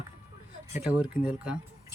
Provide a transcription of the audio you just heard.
ఎట్లా కొరికింది ఎలుక.